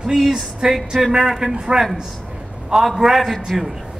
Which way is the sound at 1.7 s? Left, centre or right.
Right.